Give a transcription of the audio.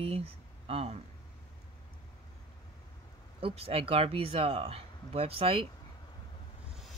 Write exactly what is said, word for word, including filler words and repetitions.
Um, oops, at Garbee's uh, website.